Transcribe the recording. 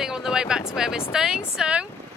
On the way back to where we're staying, so.